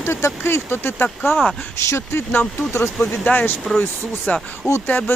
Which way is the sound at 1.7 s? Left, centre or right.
Left.